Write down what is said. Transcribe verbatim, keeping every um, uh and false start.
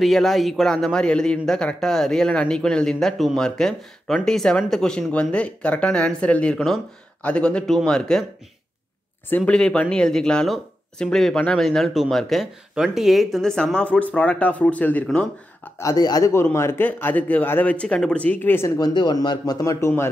ரியலாக ஈக்குவலாக அந்த மாதிரி எழுதியிருந்தால் கரெக்டாக real and unequal எழுதியிருந்தால் two mark. Twenty seventh கொஷினுக்கு வந்து கரெக்டான ஆன்சர் எழுதியிருக்கணும், அதுக்கு வந்து two mark. Simplify பண்ணி எழுதிக்கலாலும் சிம்பிளிஃபை பண்ணாமல் எழுதியிருந்தாலும் two mark. Twenty eighth வந்து sum of roots product of roots எழுதியிருக்கணும், அது அதுக்கு ஒரு மார்க்கு. அதுக்கு அதை வச்சு கண்டுபிடிச்ச ஈக்குவேஷனுக்கு வந்து ஒன் மார்க், மொத்தமாக டூ மார்க்.